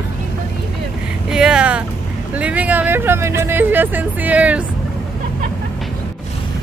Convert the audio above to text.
Yeah, living away from Indonesia since years.